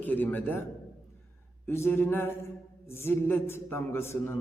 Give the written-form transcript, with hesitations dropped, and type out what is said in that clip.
Kerimede üzerine zillet damgasının.